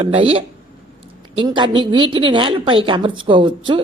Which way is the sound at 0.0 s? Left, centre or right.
Right.